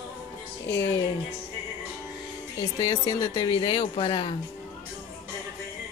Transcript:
Estoy haciendo este video para